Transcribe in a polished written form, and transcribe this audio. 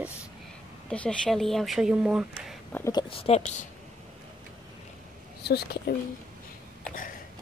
There's a chalet. I'll show you more. But look at the steps. So scary.